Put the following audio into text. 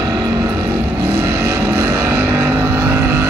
(no speech)